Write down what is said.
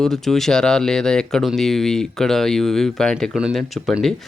ఊరు చూశారా లేదా, ఎక్కడుంది ఇక్కడ ఈ వ్యూ పాయింట్ ఎక్కడుంది అని చెప్పండి.